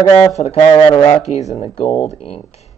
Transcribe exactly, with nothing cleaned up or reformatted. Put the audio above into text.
For the Colorado Rockies in the gold ink.